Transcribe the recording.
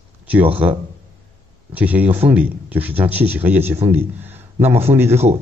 就要和进行一个分离，就是将气体和液体分离。那么分离之后，